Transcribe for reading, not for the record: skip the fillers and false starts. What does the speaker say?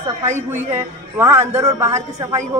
सफाई हुई है, वहाँ अंदर और बाहर की सफाई हो।